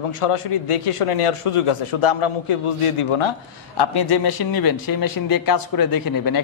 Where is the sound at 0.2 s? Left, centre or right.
Left.